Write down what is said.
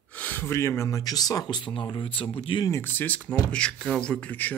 Время на часах, устанавливается будильник. Здесь кнопочка выключает.